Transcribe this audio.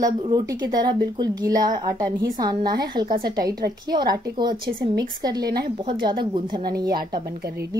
मतलब रोटी की तरह बिल्कुल गीला आटा नहीं सानना है, हल्का सा टाइट रखिए और आटे को अच्छे से मिक्स कर लेना है, बहुत ज्यादा गूंथना नहीं, ये आटा बनकर रेडी।